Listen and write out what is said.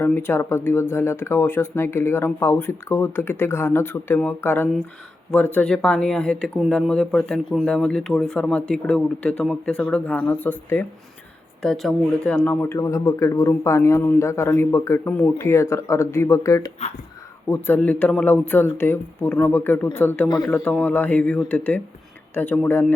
मी 4-5 दिवस झाले आता काय वॉशच नाही केली, कारण पाऊस इतकं होतं की ते घाणच होते मग, कारण वरचं जे पाणी आहे ते कुंड्यांमध्ये पडते आणि कुंड्यामधली थोडीफार माती इकडे उडते, तर मग ते सगळं घाणच असते. त्याच्यामुळे त्यांना म्हटलं मला बकेट भरून पाणी आणून द्या, कारण ही बकेट ना मोठी आहे, तर अर्धी बकेट उचलली तर मला उचलते, पूर्ण बकेट उचलते म्हटलं तर मला हेवी होते ते. त्याच्यामुळे यांनी.